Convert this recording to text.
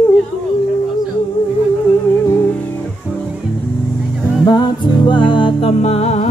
Matua tama.